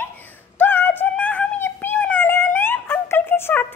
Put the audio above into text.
तो आज ना हम यिप्पी बनाने वाले हैं अंकल के साथ।